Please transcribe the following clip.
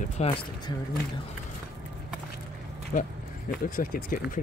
The plastic covered window. But it looks like it's getting pretty.